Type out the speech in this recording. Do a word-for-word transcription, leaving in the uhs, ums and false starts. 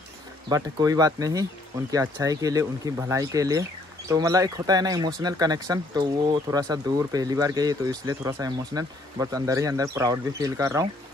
But कोई बात नहीं, उनकी अच्छाई के लिए, उनकी भलाई के लिए। तो मतलब एक होता है ना इमोशनल कनेक्शन, तो वो थोड़ा सा दूर पहली बार गई तो इसलिए थोड़ा सा इमोशनल, बट अंदर ही अंदर प्राउड भी फील कर रहा हूँ।